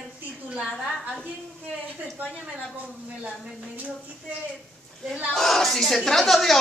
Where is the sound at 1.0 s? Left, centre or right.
Right.